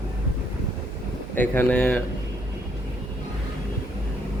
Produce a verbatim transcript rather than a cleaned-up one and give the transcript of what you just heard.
এখানে।